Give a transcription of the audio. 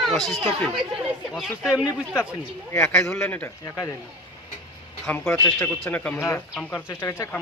অসুস্থ কি? অসুস্থ এমনি বুঝতে পারছি না। একাই ধরলেন এটা? একা যায় না। খাম করার চেষ্টা করছে না কামড়ে? হ্যাঁ, খাম করার চেষ্টা করছে, খাম।